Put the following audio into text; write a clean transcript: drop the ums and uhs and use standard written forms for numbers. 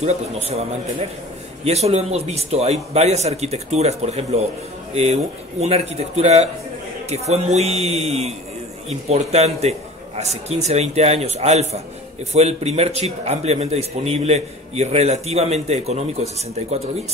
Pues no se va a mantener. Y eso lo hemos visto, hay varias arquitecturas, por ejemplo, una arquitectura que fue muy importante hace 15, 20 años, Alpha, fue el primer chip ampliamente disponible y relativamente económico de 64 bits.